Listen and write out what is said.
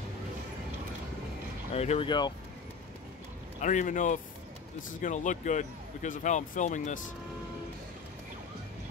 All right, here we go. I don't even know if this is gonna look good because of how I'm filming this.